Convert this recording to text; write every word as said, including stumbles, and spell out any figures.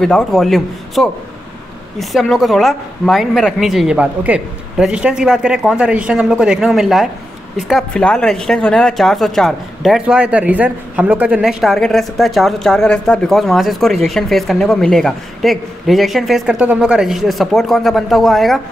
Without volume. सो इससे हम लोग को थोड़ा माइंड में रखनी चाहिए बात। ओके, रेजिस्टेंस की बात करें, कौन सा रेजिस्टेंस हम लोग को देखने को मिल रहा है? इसका फिलहाल रेजिस्टेंस होने वाला चार सौ चार। That's why the reason हम लोग का जो नेक्स्ट टारगेट रह सकता है चार सौ चार का रह सकता है, because वहाँ से इसको रिजेक्शन फेस करने को मिलेगा। ठीक, रिजेक्शन फेस करता है तो हम लोग का सपोर्ट कौन सा बनता हुआ आएगा?